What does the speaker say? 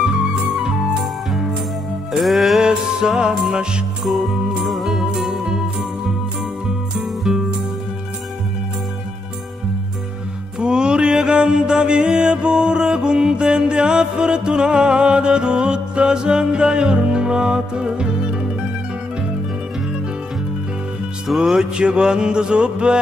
E s'annasconne. Pure io cantavo pure contento e fortunato tutta 'a santa giornata. St'uocchie quanto so' belle.